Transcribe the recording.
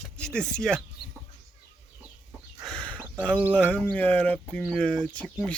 İşte siyah. Allah'ım ya Rabbim ya. Çıkmış.